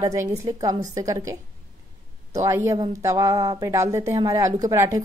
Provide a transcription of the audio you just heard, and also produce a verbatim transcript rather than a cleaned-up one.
आ जाएंगे, इसलिए कम उससे करके। तो आइए अब हम तवा पे डाल देते हैं हमारे आलू के पराठे।